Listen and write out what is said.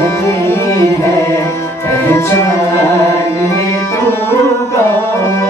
है पहचान ले तू।